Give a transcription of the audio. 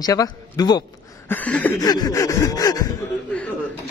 Siapa? Dubop.